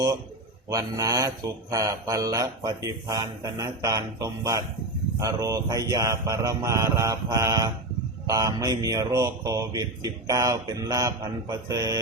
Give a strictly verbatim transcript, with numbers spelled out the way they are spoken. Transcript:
วันนะสุขะพละปฏิภาณธนการสมบัติ อโรคยาปรมาราภา ความไม่มีโรคโควิด สิบเก้า เป็นลาภอันประเสริฐ